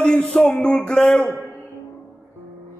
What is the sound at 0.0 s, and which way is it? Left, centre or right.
A man's voice, centre.